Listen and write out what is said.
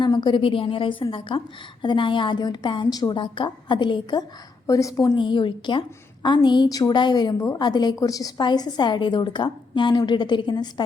നമുക്കൊരു ബിരിയാണി റൈസ് ഉണ്ടാക്കാം. അതിനായി ആദ്യം ഒരു പാൻ ചൂടാക്കുക. അതിലേക്ക് ഒരു സ്പൂൺ നെയ്യ് ഒഴിക്കുക. ആ നെയ്യ് ചൂടായി വരുമ്പോൾ അതിലേക്ക് കുറച്ച് സ്പൈസസ് ആഡ് ചെയ്ത് കൊടുക്കുക. ഞാനിവിടെ എടുത്തിരിക്കുന്ന.